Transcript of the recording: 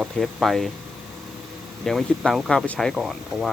Test ไป ยังไม่คิดตังค์ลูกค้าไปใช้ก่อน เพราะว่า